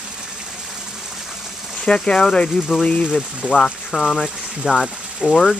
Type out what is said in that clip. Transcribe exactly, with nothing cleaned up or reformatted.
Check out, I do believe it's blocktronics dot org.